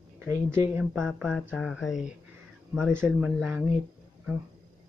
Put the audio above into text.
Kay JM Papa, tsaka kay Maricel Manlangit, no?